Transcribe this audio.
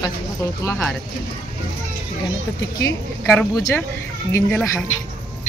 పసుపు కుంకుమ హారతి. గణపతికి కర్బూజా గింజల హారతి.